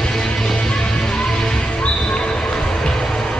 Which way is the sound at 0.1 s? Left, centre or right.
Centre.